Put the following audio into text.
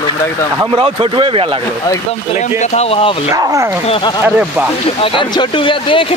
हमरा एकदम। हमरो छोटुए भैया लागलो। एकदम प्रेम कथा वहाँ बोले। अरे वाह। अगर छोटू भैया देख।